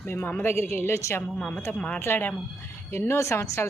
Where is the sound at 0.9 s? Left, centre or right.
Left.